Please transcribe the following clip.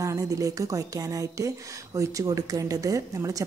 ഇതിലേക്ക് കുഴയ്ക്കാനായിട്ട് ഒഴിച്ചു കൊടുക്കേണ്ടത്. നമ്മൾ.